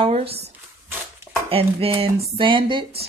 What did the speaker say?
Hours and then sand it.